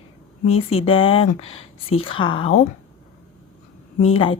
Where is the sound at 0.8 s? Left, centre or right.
Centre.